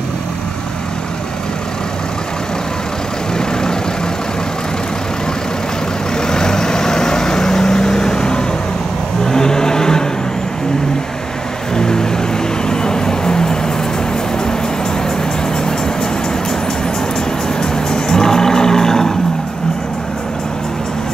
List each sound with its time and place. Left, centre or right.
6.2 s vehicle: left
11.7 s vehicle: left
12.6 s music: left
17.6 s vehicle: left